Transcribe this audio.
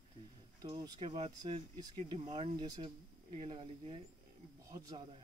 ठीक है। तो उसके बाद से इसकी डिमांड जैसे ये लगा लीजिए बहुत ज़्यादा है।